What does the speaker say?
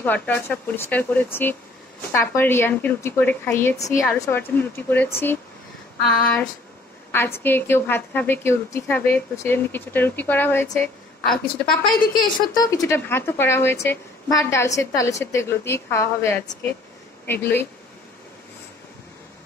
ঘরটা সব পরিষ্কার করেছি, তারপর রিয়ানকে রুটি করে খাইয়েছি, আরও সবার জন্য রুটি করেছি। আর আজকে কেউ ভাত খাবে, কেউ রুটি খাবে, তো সেজন্য কিছুটা রুটি করা হয়েছে, আর কিছুটা পাপা এদিকে এসো তো, কিছুটা ভাতও করা হয়েছে। ভাত, ডাল সেদ্ধ, আলু সেদ্ধ এগুলো দিয়ে খাওয়া হবে আজকে, এগুলোই।